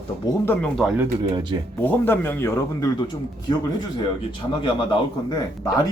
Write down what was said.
모험단명도 알려드려야지. 모험단명이 여러분들도 좀 기억을 해주세요. 여기 자막이 아마 나올 건데.